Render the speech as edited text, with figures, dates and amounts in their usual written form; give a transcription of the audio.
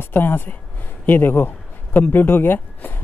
रास्ता यहाँ से ये देखो कंप्लीट हो गया।